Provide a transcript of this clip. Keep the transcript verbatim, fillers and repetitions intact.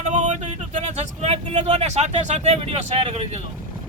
નવા હોય તો YouTube channel subscribe કરી લેજો અને સાથે સાથે વિડીયો શેર કરી દેજો.